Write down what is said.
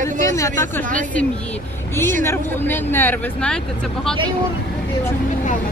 Дитини, а також для сім'ї. І нерви, знаєте, це багато чому.